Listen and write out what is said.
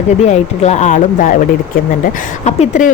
പകുതിയായിട്ടുള്ള ആളും ദാ ഇവിടെ ഇരിക്കുന്നുണ്ട്. അപ്പോൾ ഇത്രയേ.